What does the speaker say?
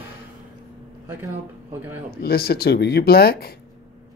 I can help. How can I help you? Listen to me. You black?